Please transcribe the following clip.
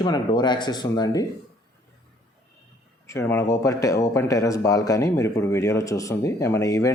మనకు door access ఉందండి. చూడండి, మనకు open terrace balcony మీరు ఇప్పుడు వీడియోలో చూస్తుంది. ఏమైనా ఈవెంట్.